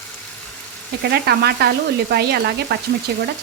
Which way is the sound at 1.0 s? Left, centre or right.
Right.